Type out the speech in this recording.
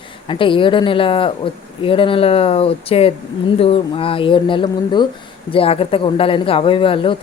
అంటే ఏడో నెల వచ్చే ముందు, 7 నెలల ముందు జాగ్రత్తగా ఉండాలి. ఎందుకంటే అవయవాలు.